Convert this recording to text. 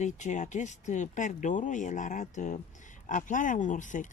Deci acest Perdoro, el arată aflarea unor secrete.